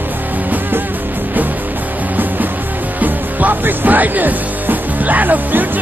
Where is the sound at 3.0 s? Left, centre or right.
Right.